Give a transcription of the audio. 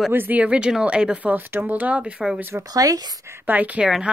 Was the original Aberforth Dumbledore before he was replaced by Kieran.